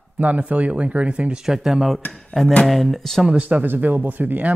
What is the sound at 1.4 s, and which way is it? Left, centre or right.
Speech, centre.